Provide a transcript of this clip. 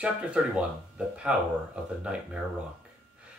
Chapter 31, The Power of the Nightmare Rock.